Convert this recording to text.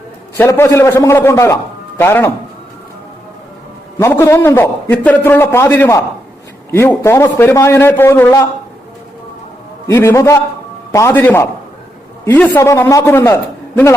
ചിലപ്പോൾ ചില വിഷമങ്ങളൊക്കെ ഉണ്ടാകാം. കാരണം നമുക്ക് തോന്നുന്നുണ്ടോ ഇത്തരത്തിലുള്ള പാതിരിമാർ, ഈ തോമസ് പെരുമായനെ പോലുള്ള ഈ വിമത പാതിരിമാർ ഈ സഭ നന്നാക്കുമെന്ന് നിങ്ങൾ